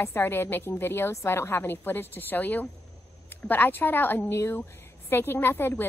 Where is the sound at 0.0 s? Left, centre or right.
Left.